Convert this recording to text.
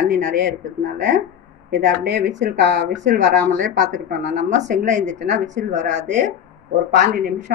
தண்ணி நிறைய இருக்கிறதுனால இதை அப்படியே விசில் வராமலே பார்த்துக்கிட்டோம்னா, நம்ம சிம்மில் இருந்துச்சுன்னா விசில் வராது. ஒரு 15 நிமிஷம்.